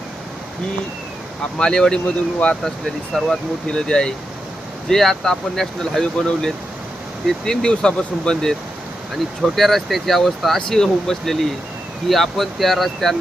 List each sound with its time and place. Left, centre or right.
1.5 s speech: centre
9.6 s speech: centre